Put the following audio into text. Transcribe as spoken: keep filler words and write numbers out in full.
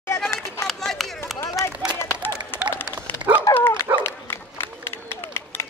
Давайте поаплодируем. Молодец.